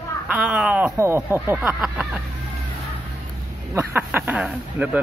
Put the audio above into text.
Ow! Ito.